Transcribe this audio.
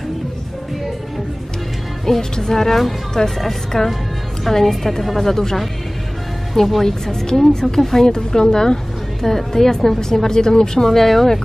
I jeszcze Zara, to jest S, ale niestety chyba za duża. Nie było XS-ki. Całkiem fajnie to wygląda. Te jasne właśnie bardziej do mnie przemawiają.